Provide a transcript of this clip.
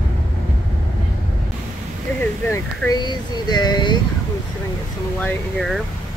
It has been a crazy day. Let me see if I can get some light here.